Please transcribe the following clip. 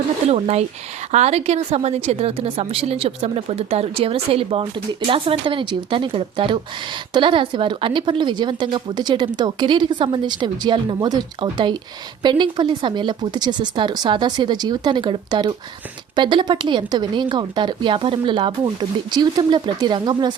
ఉన్నతులు ఉన్నాయి. ఆరోగ్యానికి సంబంధించి ఎదురవుతున్న సమస్యల నుంచి ఉపశమనం పొందుతారు. జీవనశైలి బాగుంటుంది. విలాసవంతమైన జీవితాన్ని గడుపుతారు. తులారాశి వారు అన్ని పనులు విజయవంతంగా పూర్తి చేయడంతో కెరీర్కి సంబంధించిన విజయాలు నమోదు అవుతాయి. పెండింగ్ పనులు సమయంలో పూర్తి చేసేస్తారు. సాదాసీదా జీవితాన్ని గడుపుతారు. పెద్దల పట్ల ఎంతో వినయంగా ఉంటారు. వ్యాపారంలో లాభం ఉంటుంది. జీవితంలో ప్రతి రంగంలో.